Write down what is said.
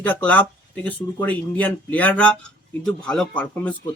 Club থেকে শুরু করে ইন্ডিয়ান প্লেয়াররা কিন্তু ভালো পারফরমেন্স করতে।